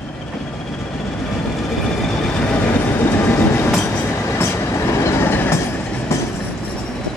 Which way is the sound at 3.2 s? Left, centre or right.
Left.